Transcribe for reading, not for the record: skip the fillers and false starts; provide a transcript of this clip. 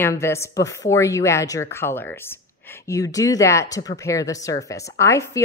Canvas before you add your colors. You do that to prepare the surface. I feel